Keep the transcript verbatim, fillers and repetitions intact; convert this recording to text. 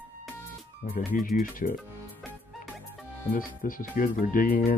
Okay, he's used to it. And this, this is good for digging in.